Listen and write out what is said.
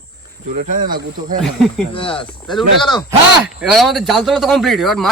জোরে টানে না, গুতো খায় না। ব্যাস, তাহলে উঠে গেল। হ্যাঁ, এবার আমাদের জাল তোলা তো কমপ্লিট। এবার।